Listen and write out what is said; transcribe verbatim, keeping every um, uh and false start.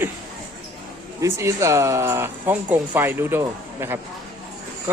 This is a ฮ่องกง fried noodle นะครับ.